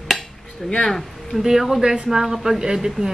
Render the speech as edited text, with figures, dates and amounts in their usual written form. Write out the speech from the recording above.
Gusto niya. Hindi ako guys makakapag-edit ngayon.